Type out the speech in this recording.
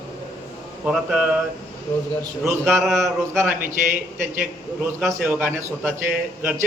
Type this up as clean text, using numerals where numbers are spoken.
परत रोजगार हमीचे त्यांचे रोजगार सेवकाने स्वतःचे घरचे.